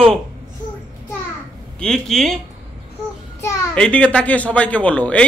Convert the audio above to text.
কি কি? এইদিকে তাকিয়ে সবাইকে বলো। এই।